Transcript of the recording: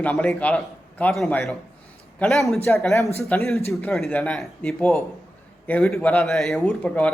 நம்மளே காரணமாயிரும். கல்யாணம் முடிச்சு தண்ணி தெளித்து விட்டுற வேண்டியதானே, நீ போ, என் வீட்டுக்கு வராத, என் ஊர் பக்கம் வராத.